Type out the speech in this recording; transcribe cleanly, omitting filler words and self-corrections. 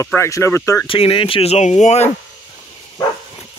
A fraction over 13 inches on one.